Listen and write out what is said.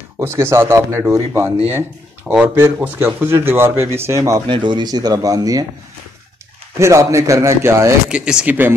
उसके साथ आपने डोरी बांधनी है और फिर उसके अपोजिट दीवार पे भी सेम आपने डोरी इसी तरह बांधनी है। फिर आपने करना क्या है कि इसकी।